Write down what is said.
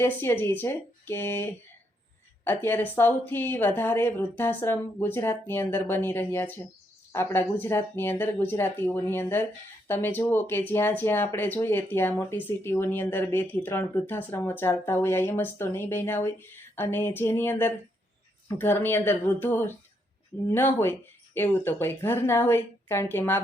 ઉદ્દેશ્ય જ એ છે કે અત્યારે સૌથી વધારે વૃદ્ધાશ્રમ ગુજરાતની અંદર બની રહ્યા છે. આપણા ગુજરાતની અંદર, ગુજરાતીઓની અંદર તમે જુઓ કે જ્યાં જ્યાં આપણે જોઈએ ત્યાં મોટી સિટીઓની અંદર 2થી 3 વૃદ્ધાશ્રમો ચાલતા હોય. આ એમ જ તો નહીં બન્યા હોય. અને જેની અંદર ઘરની અંદર વૃદ્ધો ન હોય એવું તો કોઈ ઘર ના હોય, કારણ કે મા.